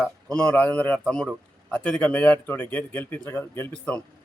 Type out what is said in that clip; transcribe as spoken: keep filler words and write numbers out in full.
కుమ్మం రాజేంద్ర గారి తమ్ముడు అత్యధిక మెజార్టీతో గెలిపించ గెలిపిస్తాం.